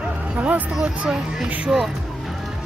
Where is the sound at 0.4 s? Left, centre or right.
Right.